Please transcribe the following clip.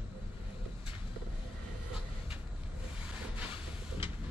(no speech)